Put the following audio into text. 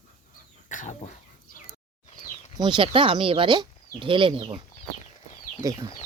খাবো। পুঁই শাকটা আমি এবারে ঢেলে নেব। দেখুন।